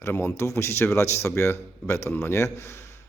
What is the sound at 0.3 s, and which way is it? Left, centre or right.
Speech, left.